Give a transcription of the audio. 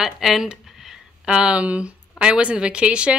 And I was in vacation.